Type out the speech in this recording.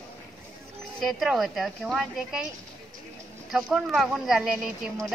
क्षेत्र होतं किंवा जे काही थकून वागून झालेली ती मुलं.